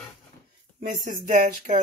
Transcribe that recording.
Mrs. Dash.